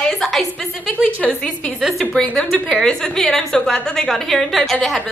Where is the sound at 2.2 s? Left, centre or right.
Centre.